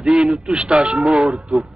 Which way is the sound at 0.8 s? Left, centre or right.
Right.